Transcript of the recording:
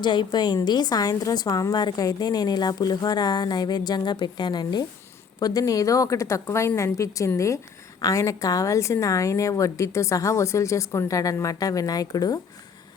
అయిపోయింది. సాయంత్రం స్వామివారికి అయితే నేను ఇలా పులిహోర నైవేద్యంగా పెట్టానండి. పొద్దున్న ఏదో ఒకటి తక్కువైంది అనిపించింది. ఆయనకు కావాల్సింది ఆయనే వడ్డీతో సహా వసూలు చేసుకుంటాడనమాట వినాయకుడు.